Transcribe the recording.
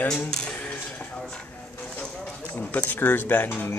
And put the screws back.